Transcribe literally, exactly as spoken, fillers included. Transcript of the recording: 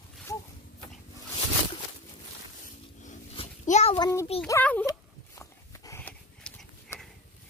Ya, awan ni Pian.